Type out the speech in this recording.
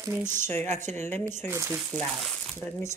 Let me show you. Actually, let me show you this glass. Let me show.